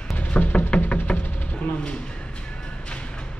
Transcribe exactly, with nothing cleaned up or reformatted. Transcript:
Kuna.